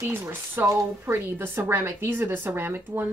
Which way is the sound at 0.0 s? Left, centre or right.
Right.